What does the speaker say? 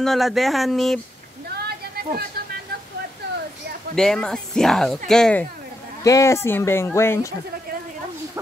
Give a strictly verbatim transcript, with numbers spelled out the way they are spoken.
No las dejan ni... No, yo me estaba tomando fotos. Demasiado. ¿Qué? ¿Qué sinvergüenza?